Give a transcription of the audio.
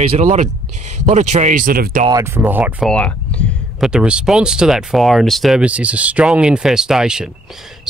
And a lot of trees that have died from a hot fire. But the response to that fire and disturbance is a strong infestation.